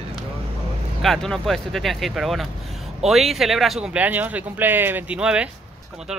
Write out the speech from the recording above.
Claro, tú no puedes, tú te tienes que ir, pero bueno. Hoy celebra su cumpleaños, hoy cumple 29, como todos.